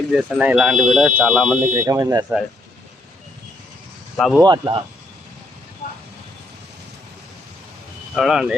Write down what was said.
చేస్తున్నా ఇలాంటి వీడియో చాలా మందికి రికమెండ్ చేస్తారు బాబు. అట్లా చూడండి.